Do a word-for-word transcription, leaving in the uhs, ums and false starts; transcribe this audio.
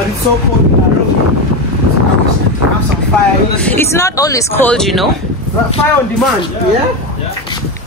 It's so cold in Nairobi. I wish I could have some fire. It's not always cold, you know. But fire on demand, yeah? Yeah.